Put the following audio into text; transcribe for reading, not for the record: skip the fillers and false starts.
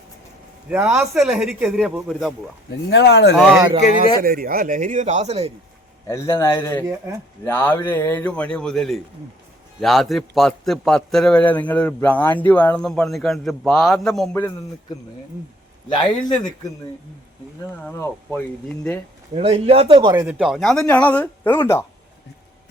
രാസലഹരിക്കെതിരെ പൊരുതാൻ പോവാ. നിങ്ങളാണോ ലഹരിക്കെതിരെ? രാസലഹരി, ആ ലഹരി, രാസലഹരി. എല്ലാ നായരെ, രാവിലെ 7 മണി മുതൽ രാത്രി 10, 10:30 വരെ നിങ്ങളൊരു ബ്രാൻഡ് വേണമെന്നും പറഞ്ഞ് കണ്ടിട്ട് ബാറിന്റെ മുമ്പിൽ നിൽക്കുന്നു, ലൈനിൽ നിൽക്കുന്നു. നിങ്ങളാണോ അപ്പൊ ഇതിന്റെ? എടാ, ഇല്ലാത്തത് പറയുന്നിട്ടോ. ഞാൻ തന്നെയാണത്. തെളിവുണ്ടോ?